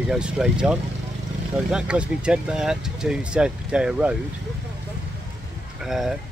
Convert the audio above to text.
Go straight on. So that cost me 10 baht to South Pattaya Road.